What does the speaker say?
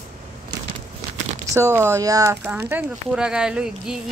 So yeah, అంటే ఇంకా కూరగాయలు.